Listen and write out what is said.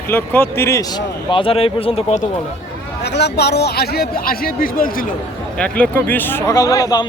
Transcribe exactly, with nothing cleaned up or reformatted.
এক লক্ষ তিরিশ। বাজারে এই পর্যন্ত কত বলে? এক লাখ বারো, আশি আশি বিশ বলছিল। এক লক্ষ বিশ সকালবেলা দাম।